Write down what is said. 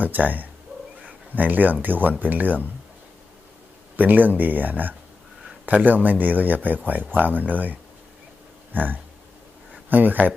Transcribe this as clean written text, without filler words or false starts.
เข้าใจ ในเรื่องที่ควรเป็นเรื่อง เป็นเรื่องดีอะนะ ถ้าเรื่องไม่ดีก็อย่าไปไขว่คว้ามันเลย นะ ไม่มีใคร